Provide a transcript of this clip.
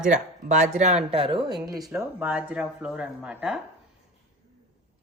బాజ్రా అంటారు ఇంగ్లీష్లో, బాజ్రా ఫ్లోర్ అన్నమాట.